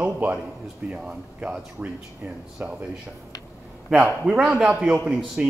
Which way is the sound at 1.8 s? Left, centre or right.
Centre.